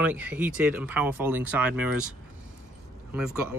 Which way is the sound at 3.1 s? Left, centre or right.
Centre.